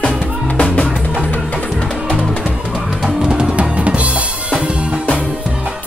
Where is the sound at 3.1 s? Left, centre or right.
Right.